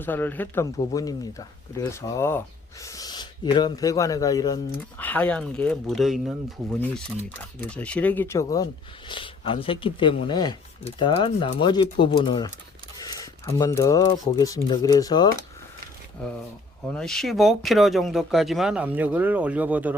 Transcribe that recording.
공사를 했던 부분입니다. 그래서 이런 배관에가 이런 하얀 게 묻어 있는 부분이 있습니다. 그래서 실외기 쪽은 안 샜기 때문에 일단 나머지 부분을 한 번 더 보겠습니다. 그래서 오늘 15kg 정도까지만 압력을 올려보도록.